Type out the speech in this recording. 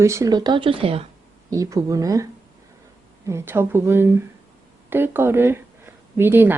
그 실로 떠주세요. 이 부분을. 네, 저 부분 뜰 거를 미리.